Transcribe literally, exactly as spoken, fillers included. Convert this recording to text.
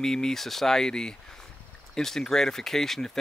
Me, me society, instant gratification. If